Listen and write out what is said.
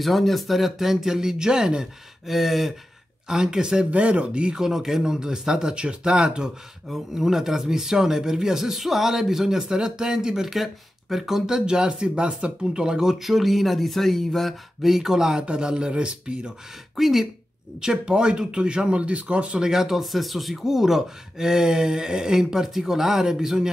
Bisogna stare attenti all'igiene, anche se è vero, dicono che non è stata accertata una trasmissione per via sessuale, bisogna stare attenti perché per contagiarsi basta appunto la gocciolina di saliva veicolata dal respiro. Quindi c'è poi tutto, diciamo, il discorso legato al sesso sicuro, e in particolare bisogna